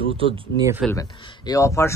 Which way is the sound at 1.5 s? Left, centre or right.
Left.